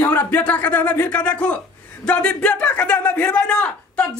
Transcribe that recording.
हमरा बेटा के देह में भीड़ के देखू, यदि बेटा के देह में भिड़बै ना त।